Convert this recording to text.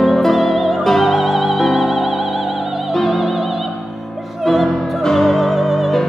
(no speech)